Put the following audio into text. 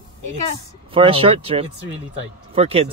For a short trip. It's really tight. For kids.